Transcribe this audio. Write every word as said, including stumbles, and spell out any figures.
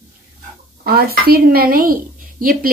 और फिर मैंने ये।